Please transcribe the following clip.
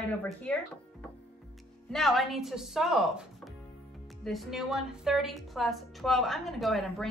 Right over here. Now I need to solve this new one, 30 plus 12. I'm going to go ahead and bring